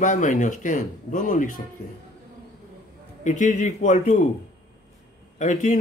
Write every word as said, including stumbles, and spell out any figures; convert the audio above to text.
By minus ten दोनों लिख सकते हैं। It is equal to eighteen.